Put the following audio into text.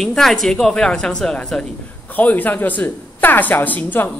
形态结构非常相似的染色体，口语上就是大小形状。